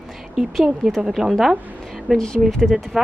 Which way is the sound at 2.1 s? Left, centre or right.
Centre.